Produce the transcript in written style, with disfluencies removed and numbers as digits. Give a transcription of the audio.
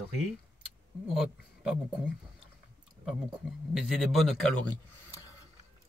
Oh, pas beaucoup. Pas beaucoup. Mais c'est des bonnes calories.